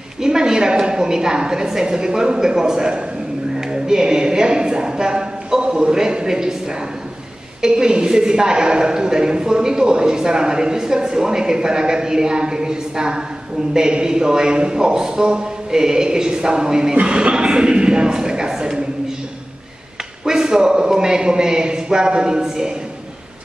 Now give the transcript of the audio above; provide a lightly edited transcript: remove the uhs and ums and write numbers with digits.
In maniera concomitante, nel senso che qualunque cosa viene realizzata occorre registrarla. E quindi se si paga la fattura di un fornitore ci sarà una registrazione che farà capire anche che ci sta un debito e un costo e che ci sta un movimento di cassa, quindi la nostra cassa diminuisce. Questo come sguardo d'insieme.